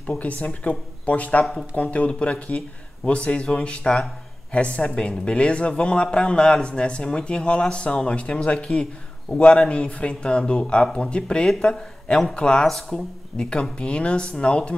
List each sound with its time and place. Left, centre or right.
0.4 s speech: left
1.4 s speech: centre
1.8 s speech: left
12.6 s speech: centre
13.4 s speech: centre